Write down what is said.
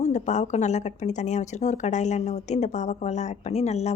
இந்த பாவக்காய் நல்லா கட் பண்ணி தனியாக வச்சுருக்கேன். ஒரு கடாயில் எண்ணெய் ஊற்றி இந்த பாவக்காவெல்லாம் ஆட் பண்ணி நல்லா.